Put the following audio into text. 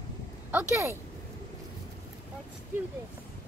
Okay, let's do this.